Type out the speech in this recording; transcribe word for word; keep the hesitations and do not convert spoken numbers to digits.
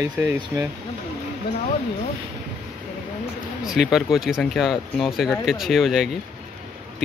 है। इसमें sleeper coach की संख्या नौ से घट के छः हो जाएगी।